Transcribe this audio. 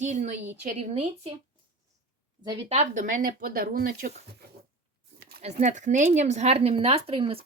Недільної чарівниці завітав до мене подаруночок з натхненням, з гарним настроєм, з